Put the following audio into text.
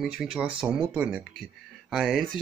Ventilar só o motor, né? Porque a hélice.